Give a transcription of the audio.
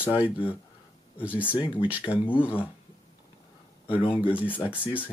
Inside this thing, which can move along this axis.